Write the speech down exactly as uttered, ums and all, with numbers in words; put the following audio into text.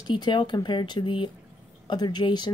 Detail compared to the other Jason.